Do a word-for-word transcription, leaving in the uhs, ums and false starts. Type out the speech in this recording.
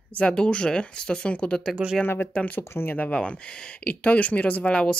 Za duży w stosunku do tego, że ja nawet tam cukru nie dawałam. I to już mi rozwalało.